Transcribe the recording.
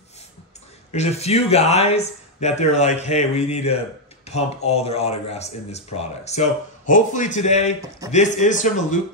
There's a few guys that they're like, hey, we need to pump all their autographs in this product. So hopefully today, this is from a